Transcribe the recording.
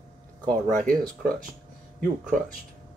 The card right here is crushed. You were crushed.